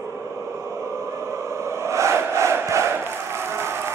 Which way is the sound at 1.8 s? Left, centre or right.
Right.